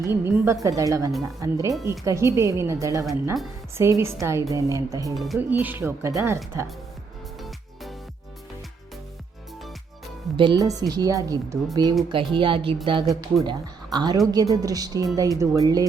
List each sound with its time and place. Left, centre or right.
0.0 s a woman's voice: centre
5.1 s a woman's voice: centre
10.3 s a woman's voice: centre